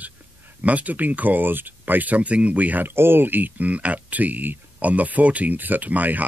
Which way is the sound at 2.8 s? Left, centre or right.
Right.